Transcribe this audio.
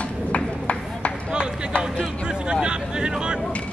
Go, let's get going too. Chrissy, good job. Hit it hard.